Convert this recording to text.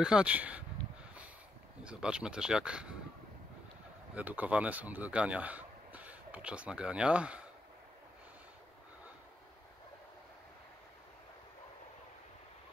Słychać. I zobaczmy też, jak redukowane są drgania podczas nagrania.